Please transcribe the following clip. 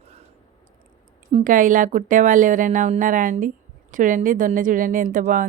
ఇంకా ఇలా కుట్టే వాళ్ళు ఎవరైనా ఉన్నారా అండి? చూడండి దొన్నె చూడండి ఎంత బాగుంది.